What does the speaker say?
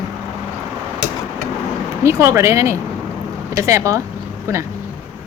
มีครบแล้วเด้นะนี่ เป็นตาแซ่บบ่ พุ้นน่ะ